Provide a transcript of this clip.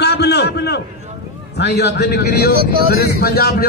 مقابلو. سائين جو هٿ نڪري ويو، پرنس پنجاب جو.